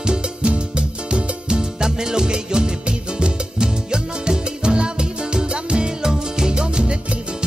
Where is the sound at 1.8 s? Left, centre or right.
Right.